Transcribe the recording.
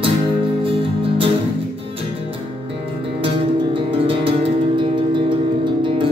(no speech)